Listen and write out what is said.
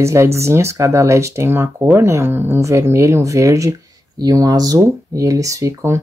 LEDzinhos, cada LED tem uma cor, né? Um vermelho, um verde e um azul, e eles ficam